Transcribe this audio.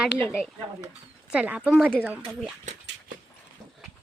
काढलेलं आहे. चला, आपण मध्ये जाऊन बघूया.